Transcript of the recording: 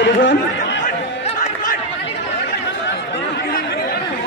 Division.